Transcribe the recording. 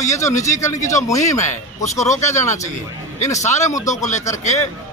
ये जो निजीकरण की जो मुहिम है उसको रोका जाना चाहिए। इन सारे मुद्दों को लेकर के।